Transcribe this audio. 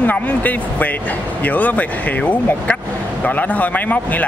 Ngóng cái việc giữa cái việc hiểu một cách gọi là nó hơi máy móc, nghĩa là.